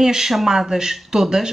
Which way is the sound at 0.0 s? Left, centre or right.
Centre.